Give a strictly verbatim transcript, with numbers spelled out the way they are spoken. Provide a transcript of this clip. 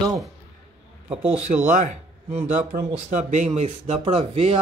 Para pôr o celular, não dá para mostrar bem, mas dá para ver.